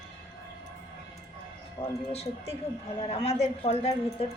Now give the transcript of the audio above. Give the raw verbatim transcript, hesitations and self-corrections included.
ফলগুলো সত্যি খুব ভালো। আর আমাদের ফলটার ভেতর।